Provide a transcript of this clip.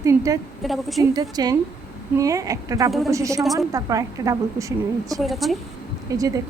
তিনটা চেন নিয়ে একটা ডাবল ক্রোশের সমান, তারপর একটা ডাবল ক্রোশে নিয়েছি। করে যাচ্ছি। এই যে দেখুন।